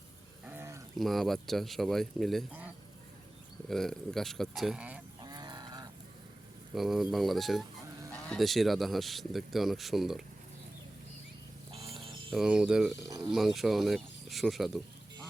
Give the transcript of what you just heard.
মা বাচ্চা সবাই মিলে এখানে ঘাস খাচ্ছে। বাংলাদেশের দেশি রাধা হাঁস দেখতে অনেক সুন্দর এবং ওদের মাংস অনেক সুস্বাদু।